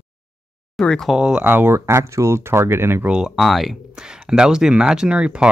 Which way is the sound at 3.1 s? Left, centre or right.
Centre.